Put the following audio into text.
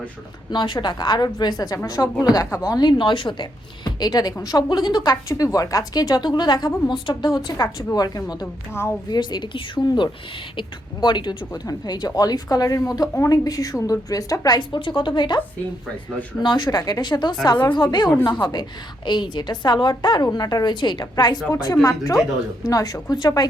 900 টাকা। আরো ড্রেস আছে, আমরা সবগুলো দেখাবো অনলি 900-তে। এটা দেখুন, সবগুলো কিন্তু কাটচুপি ওয়ার্ক। আজকে যতগুলো দেখাবো most of the হচ্ছে কাটচুপি ওয়ার্কের মধ্যে। ওয়াও ভিউয়ার্স, এটা কি সুন্দর। একটু বডিটা উঁচু করে ধরেন ভাই। এই যে অলিভ কালারের মধ্যে অনেক বেশি সুন্দর ড্রেসটা। প্রাইস পড়ছে কত ভাই এটা? সেম প্রাইস, 900 টাকা। 900 টাকা। এটার সাথেও সালোয়ার হবে, ওড়না হবে। এই যে এটা সালোয়ারটা আর ওড়নাটা রয়েছে। এটা প্রাইস পড়ছে মাত্র 900। খুচরা।